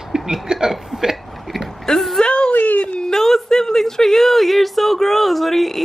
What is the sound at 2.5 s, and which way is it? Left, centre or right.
Whimper, left.